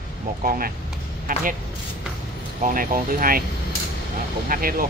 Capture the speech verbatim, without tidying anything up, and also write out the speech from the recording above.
Một con này hát hết. Con này con thứ hai. Đó, cũng hát hết luôn.